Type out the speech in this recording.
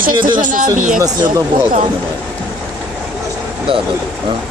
Єдине, що сьогодні у нас ні одного бухгалтера немає. Да. А.